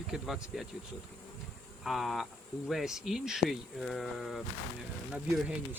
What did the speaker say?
25%. А увесь інший набір генів.